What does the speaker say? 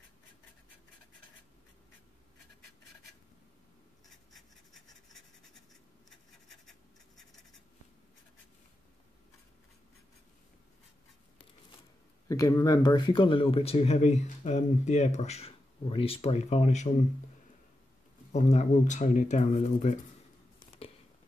Again, remember, if you've gone a little bit too heavy, the airbrush or any sprayed varnish on that will tone it down a little bit.